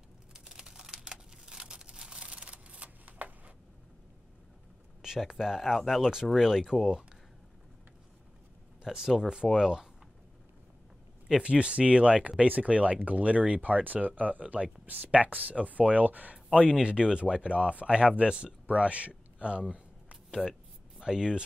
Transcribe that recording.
Check that out. That looks really cool. That silver foil. If you see like basically like glittery parts of like specks of foil, all you need to do is wipe it off. I have this brush that I use.